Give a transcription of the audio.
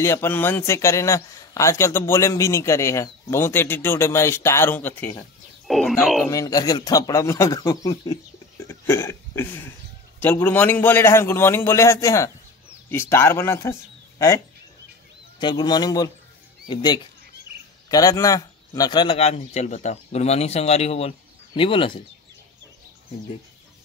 अपन मन से करे ना, आजकल तो बोले में भी नहीं करे है, बहुत एटीट्यूड है, मैं स्टार हूँ कथे है। बताओ, कमेंट करके थपड़ा में लगाऊं। चल गुड मॉर्निंग बोले रहन, गुड मॉर्निंग बोले हस ते, हाँ स्टार बनत हस, है? चल गुड मॉर्निंग बोल। ये देख करत ना नखरा लगा नहीं। चल बताओ, गुड मॉर्निंग संगवारी हो बोल, नहीं बोला सर? ये देख।